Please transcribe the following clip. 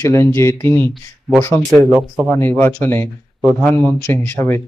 ছিলেন যে তিনি বসন্তের লোকসভা নির্বাচনে প্রধানমন্ত্রী হিসাবে।